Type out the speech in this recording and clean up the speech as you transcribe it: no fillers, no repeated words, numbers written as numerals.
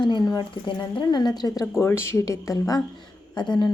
ನಾನು ಏನು ಮಾಡ್ತಿದ್ದೇನೆ ಅಂದರೆ, ನನ್ನ ಹತ್ರ ಈ ಥರ ಗೋಲ್ಡ್ ಶೀಟ್ ಇತ್ತಲ್ವ, ಅದನ್ನು.